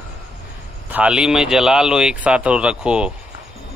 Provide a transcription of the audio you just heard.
थाली में जला लो एक साथ और रखो।